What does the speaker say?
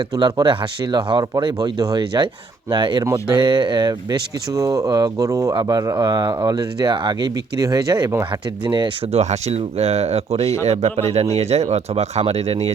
তোলার পরে হাসিল হওয়ার পরেই বৈধ হয়ে যায়। এর মধ্যে বেশ কিছু গরু আবার অলরেডি আগেই বিক্রি হয়ে যায় এবং হাটের দিনে শুধু হাসিল করেই ব্যাপারীরা নিয়ে যায় অথবা খামারিরা নিয়ে।